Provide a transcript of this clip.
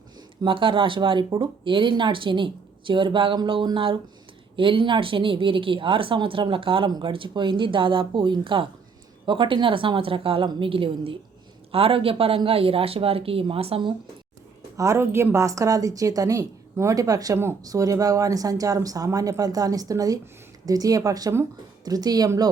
మకర రాశి వారు ఇప్పుడు ఏలినాటి శని చివరి భాగంలో ఉన్నారు. ఏలినాటి శని వీరికి 6 సంవత్సరముల కాలం గడిచిపోయింది. దాదాపు ఇంకా 1.5 సంవత్సర కాలం మిగిలి ఉంది. ఆరోగ్యపరంగా ఈ రాశి వారికి ఈ మాసము ఆరోగ్యం భాస్కరాదిచ్చేతని మొదటి పక్షము సూర్యభగవాని సంచారం సామాన్య ఫలితాన్ని ఇస్తున్నది. ద్వితీయ పక్షము తృతీయంలో.